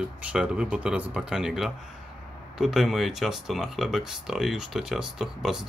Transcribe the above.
Przerwy, bo teraz Baka nie gra. Tutaj moje ciasto na chlebek stoi, już to ciasto chyba z